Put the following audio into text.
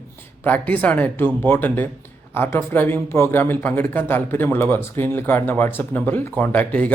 പ്രാക്ടീസാണ് ഏറ്റവും important. Art of driving പ്രോഗ്രാമിൽ പങ്കെടുക്കാൻ താല്പര്യമുള്ളവർ സ്ക്രീനിൽ കാണുന്ന വാട്സപ്പ് നമ്പറിൽ കോൺടാക്ട് ചെയ്യുക.